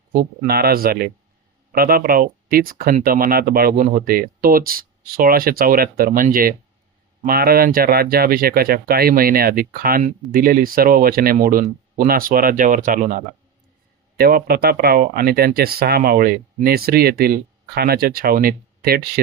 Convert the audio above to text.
खूप नाराज झाले. प्रतापराव तीच खंत मनात बाळगून होते. तोच 1674 म्हणजे महाराजांच्या राज्याभिषेकाच्या काही महिने आधी खान दिलेली सर्व वचने मोडून पुन्हा स्वराज्यावर चालून आला. तेव्हा प्रतापराव आणि त्यांचे सहा मावळे नेसरी येथील खानाच्या छावणीत थेट.